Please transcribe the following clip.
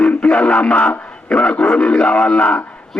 తినిపించాలన్నా అమ్మ, ఏమైనా గోళీలు కావాలన్నా?